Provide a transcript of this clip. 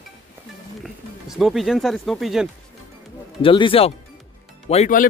Snow pigeon sir, snow pigeon, जल्दी से आओ। वाइट वाले।